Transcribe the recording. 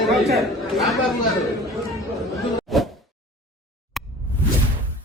రాంబాబు గారు.